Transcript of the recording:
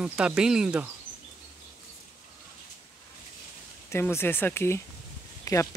Tá bem lindo, ó. Temos essa aqui, que é a